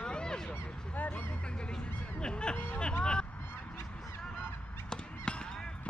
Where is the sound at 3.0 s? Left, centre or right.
Left.